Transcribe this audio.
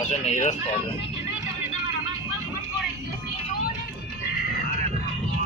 છે ને એ રસ્તો છે.